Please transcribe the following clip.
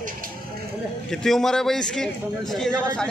कितनी उम्र है भाई इसकी? इसकी?